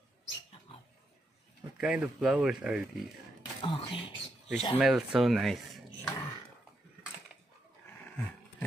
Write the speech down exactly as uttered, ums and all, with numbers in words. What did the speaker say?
What kind of flowers are these? Okay. They smell so nice.